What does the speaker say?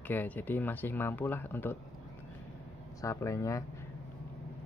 Jadi masih mampu lah untuk supply-nya.